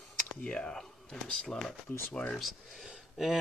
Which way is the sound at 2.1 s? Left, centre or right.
Centre.